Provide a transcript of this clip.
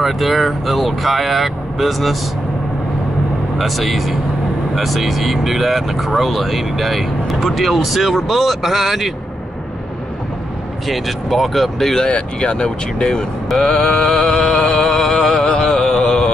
Right there, that little kayak business. That's easy. That's easy. You can do that in a Corolla any day. You put the old silver bullet behind you. You can't just walk up and do that. You got to know what you're doing.